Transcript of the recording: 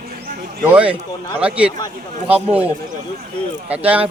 โดยภารกิจผู้บังคับหมู่ จะแจ้งให้